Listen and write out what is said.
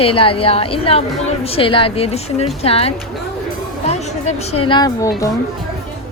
Şeyler ya. İlla bulur bir şeyler diye düşünürken ben şurada bir şeyler buldum.